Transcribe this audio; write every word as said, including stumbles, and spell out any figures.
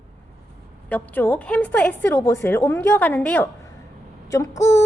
옆쪽 햄스터 S 로봇을 옮겨가는데요. 좀 꾹.